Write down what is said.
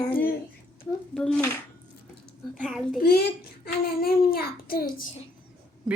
Büyük. Bu mu? Bu pembe. Büyük anneannem yaptığı için.